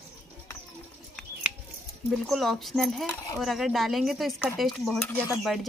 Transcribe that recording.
बिल्कुल ऑप्शनल है और अगर डालेंगे तो इसका टेस्ट बहुत ही ज़्यादा बढ़।